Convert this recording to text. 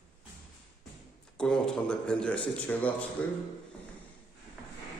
Qonaq otağında pəncərəsi çölə açılır.